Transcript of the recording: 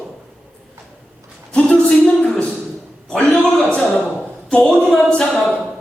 붙을 수 있는 그것입니다. 권력을 갖지 않아도, 돈이 많지 않아도.